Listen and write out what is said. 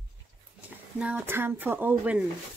Now time for oven.